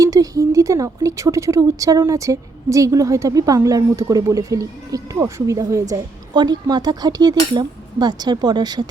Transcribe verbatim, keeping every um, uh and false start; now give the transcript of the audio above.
কিন্তু হিন্দিতে না অনেক ছোট ছোট উচ্চারণ আছে যেগুলো হয়তো আমি বাংলার মতো করে বলে ফেলি, একটু অসুবিধা হয়ে যায়। অনেক মাথা খাটিয়ে দেখলাম বাচ্চার পড়ার সাথে।